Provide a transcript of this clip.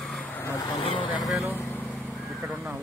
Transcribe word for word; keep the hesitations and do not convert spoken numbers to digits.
మాది పంతొమ్మిది వందల ఎనభైలో ఇక్కడ ఉన్న.